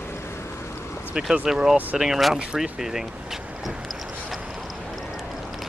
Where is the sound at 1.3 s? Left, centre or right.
Centre.